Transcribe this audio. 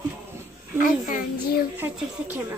I found you. Here, take the camera.